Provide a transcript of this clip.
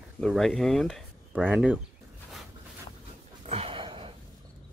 The right hand, brand new.